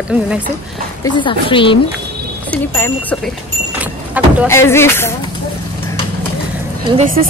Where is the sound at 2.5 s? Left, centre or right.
Centre.